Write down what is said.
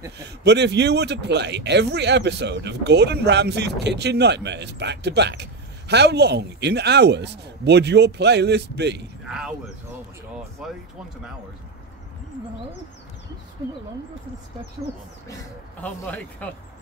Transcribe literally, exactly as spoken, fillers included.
But if you were to play every episode of Gordon Ramsay's Kitchen Nightmares back to back, how long, in hours, would your playlist be? Hours, oh my god. Well, each one's an hour, isn't it? No, it's somewhat longer for the special. Oh my god.